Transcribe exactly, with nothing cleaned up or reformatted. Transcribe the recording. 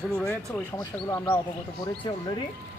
রয়েছে, ওই সমস্যাগুলো আমরা অবগত করেছি অলরেডি।